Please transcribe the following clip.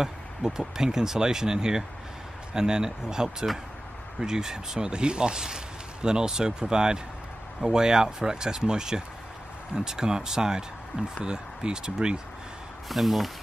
We'll put pink insulation in here, and then it will help to reduce some of the heat loss, but then also provide a way out for excess moisture and to come outside and for the bees to breathe. Then we'll